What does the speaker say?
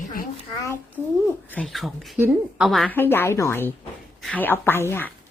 ของขาชิ้น ใส่สองชิ้น เอามาให้ยายหน่อย ใครเอาไปอ่ะ